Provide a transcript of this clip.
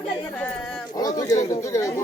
அவ்வளோ தூக்கி.